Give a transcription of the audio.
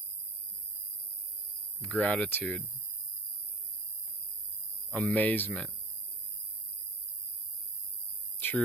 Gratitude. Amazement. True.